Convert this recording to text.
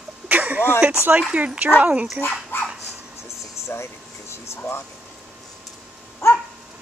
Come on. It's like you're drunk. Just excited because she's walking.